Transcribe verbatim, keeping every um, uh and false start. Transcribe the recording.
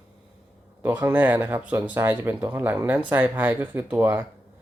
ตัวข้างหน้านะครับ ส่วน sin จะเป็นตัวข้างหลัง นั้น sin pi ก็คือตัว